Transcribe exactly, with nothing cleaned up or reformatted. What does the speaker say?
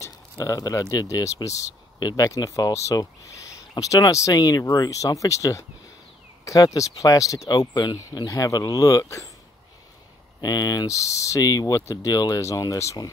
uh, that I did this, but it's, it was back in the fall, so I'm still not seeing any roots. So I'm fixing to cut this plastic open and have a look and see what the deal is on this one.